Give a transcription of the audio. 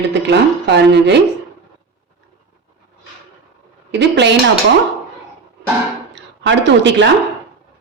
எடுத்துக்கலாம். பாருங்க கைஸ், இது பிளைன் ஆப்பம். அடுத்து ஊற்றிக்கலாம்.